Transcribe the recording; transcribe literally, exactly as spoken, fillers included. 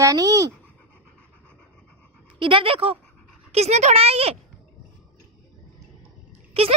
जानी, इधर देखो, किसने तोड़ा है ये? किसने?